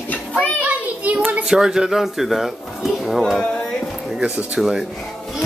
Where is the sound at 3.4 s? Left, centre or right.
Centre.